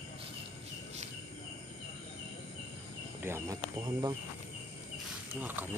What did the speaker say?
Gede amat pohon, Bang. Nah, akarnya.